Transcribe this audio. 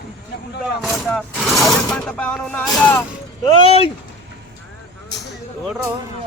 గుద్దమాట. అదే పంట ఏమైనా ఉన్నాయా? ఏయ్! ఎవడ్రా?